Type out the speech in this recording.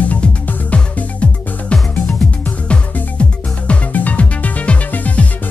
(no speech)